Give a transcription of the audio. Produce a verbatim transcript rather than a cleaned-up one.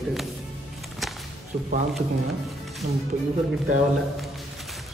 So பார்த்துக்கோங்க, நம்ம இப்போ யூசர் கைட் தேவையில்ல.